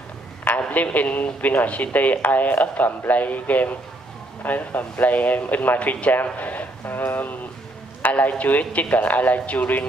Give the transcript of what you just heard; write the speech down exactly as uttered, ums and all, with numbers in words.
I live in Bien Hoa City. I often play game. I often play game in my free time. Um, I like to eat chicken. I like to drink.